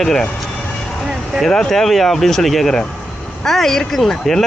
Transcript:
கேட்குறேன், ஏதாவது தேவையா அப்படின்னு சொல்லி கேட்குறேன். இருக்குங்கண்ணா. என்ன?